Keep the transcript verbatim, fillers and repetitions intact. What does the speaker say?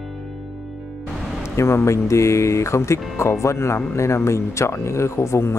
Nhưng mà mình thì không thích có vân lắm nên là mình chọn những cái khu vùng.